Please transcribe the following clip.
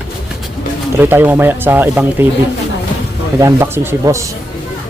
Tuloy tayo mamaya sa ibang TV. Nag-unboxing si boss.